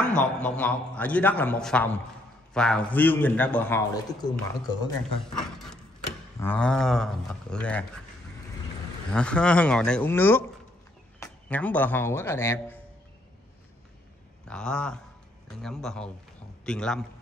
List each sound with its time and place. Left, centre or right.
0.2 s a man's voice: centre
6.4 s a man's voice: centre
9.1 s a man's voice: centre
14.5 s a man's voice: centre